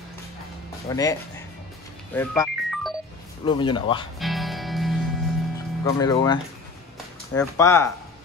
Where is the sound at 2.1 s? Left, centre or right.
Centre.